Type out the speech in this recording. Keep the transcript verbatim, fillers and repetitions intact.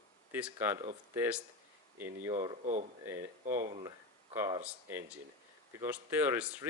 this kind of test in your own, own car's engine, because there is.